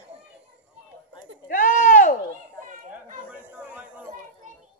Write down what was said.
Go!